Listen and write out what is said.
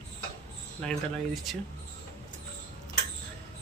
লাইনটা লাগিয়ে দিচ্ছে।